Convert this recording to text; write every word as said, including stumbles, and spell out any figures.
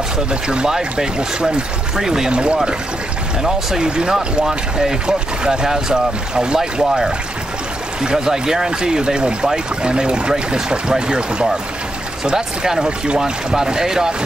So that your live bait will swim freely in the water. And also, you do not want a hook that has a, a light wire, because I guarantee you they will bite and they will break this hook right here at the barb. So that's the kind of hook you want, about an eight aught.